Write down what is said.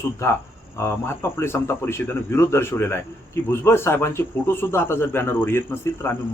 सुद्धा महात्मा फुले समता परिषदेनं विरोध दर्शवलेला आहे की भुजबळ साहेबांचे फोटोसुद्धा आता जर बॅनरवर येत नसतील तर आम्ही.